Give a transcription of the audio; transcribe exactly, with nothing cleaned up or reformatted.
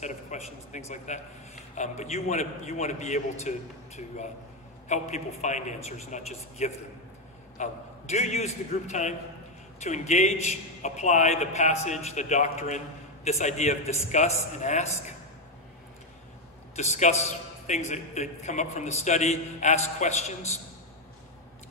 Set of questions and things like that. Um, but you want to you want to be able to, to uh, help people find answers, not just give them. Um, do use the group time to engage, apply the passage, the doctrine, this idea of discuss and ask. Discuss things that, that come up from the study, ask questions.